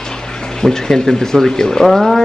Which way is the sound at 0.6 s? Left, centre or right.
Centre.